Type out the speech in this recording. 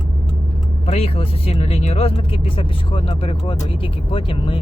Проїхали суцільну лінію розмітки після пішохідного переходу, і тільки потім ми